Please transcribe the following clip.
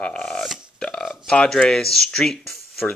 Padres. Street for